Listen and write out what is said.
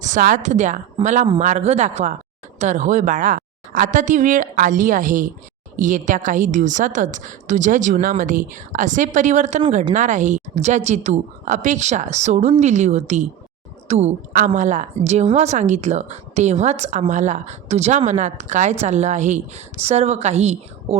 साथ द्या, मला मार्ग दाखवा. तर होय बाळा, आता ती वेळ आली आहे. येत्या काही दिवसातच तुझ्या जीवनामध्ये असे परिवर्तन घडणार आहे ज्याची तू अपेक्षा सोडून दिली होती. तू आम्हाला जेव्हा सांगितलं तेव्हाच आम्हाला तुझ्या मनात काय चाललं आहे सर्व काही.